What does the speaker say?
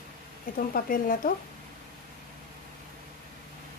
Itong papel na to.